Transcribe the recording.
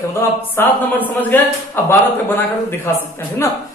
मतलब आप 7 नंबर समझ गए, आप 12 तक बनाकर दिखा सकते हैं, ठीक ना।